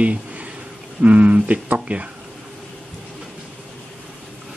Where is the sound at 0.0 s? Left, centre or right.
Right.